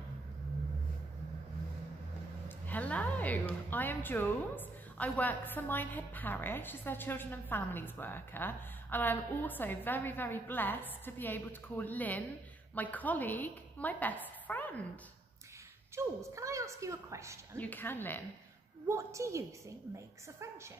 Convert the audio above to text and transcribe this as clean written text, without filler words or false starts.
Hello, I am Jules. I work for Minehead Parish as their Children and Families worker, and I'm also very, very blessed to be able to call Lynn, my colleague, my best friend. Jules, can I ask you a question? You can, Lynn. What do you think makes a friendship?